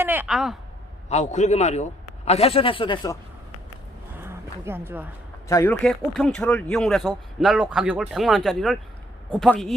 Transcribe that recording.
네, 아. 아우, 그러게 말이요. 아, 됐어, 됐어, 됐어. 보기 안 좋아. 자, 이렇게 꽃평철을 이용을 해서 난로 가격을 100만원짜리를 곱하기